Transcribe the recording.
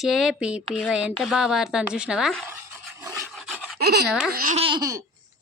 HAPPY. ఎంత బాగా పాడుతాను చూసినావా? చూసినావా?